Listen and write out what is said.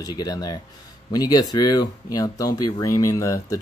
As you get in there. When you get through, you know, don't be reaming the